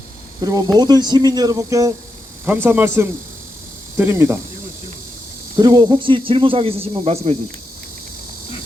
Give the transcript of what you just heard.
그리고 모든 시민 여러분께 감사 말씀 드립니다. 그리고 혹시 질문사항 있으시면 말씀해 주십시오.